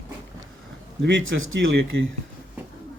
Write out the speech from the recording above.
Дивіться, стіл який.